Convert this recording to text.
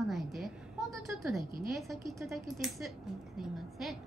ないで。ほんのちょっとだけね、先っちょだけです。はい、すいません。